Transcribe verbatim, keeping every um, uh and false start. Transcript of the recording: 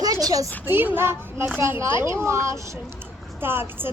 Частина на каналі Маші. Так, це.